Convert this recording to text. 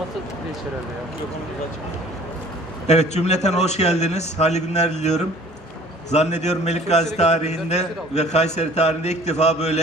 Geç herhalde ya. Evet, cümleten hoş geldiniz. Hayırlı günler diliyorum. Zannediyorum Melikgazi tarihinde ve Kayseri tarihinde ilk defa böyle.